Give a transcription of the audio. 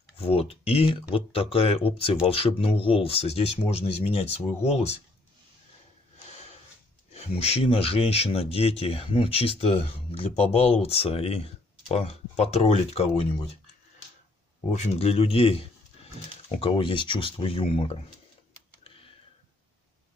Вот. И вот такая опция волшебного голоса. Здесь можно изменять свой голос. Мужчина, женщина, дети. Ну, чисто для побаловаться и потроллить кого-нибудь. В общем, для людей, у кого есть чувство юмора.